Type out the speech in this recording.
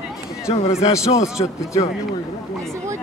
Тём, разошелся что-то, Тём.